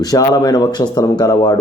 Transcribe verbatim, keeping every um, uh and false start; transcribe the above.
విశాలమైన వక్షస్థలం కలవాడు.